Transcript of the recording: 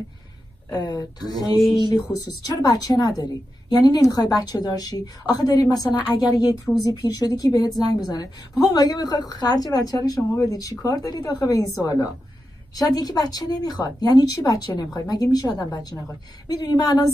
خیلی خصوصی. چرا بچه نداری؟ یعنی نمی‌خوای بچه دارشی؟ آخه داری مثلا اگر یک روزی پیر شدی کی بهت زنگ بزنه؟ بابا مگه می‌خوای خرج بچه رو شما بدی؟ چی کار دارید آخه به این سوالا؟ شاید یکی بچه نمی‌خواد. یعنی چی بچه نمی‌خواد؟ مگه می‌شه آدم بچه نخواد؟ می‌دونی من الان.